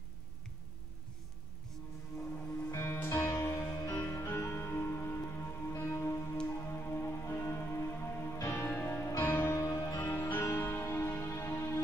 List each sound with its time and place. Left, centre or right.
2.7 s music: left
9.6 s music: left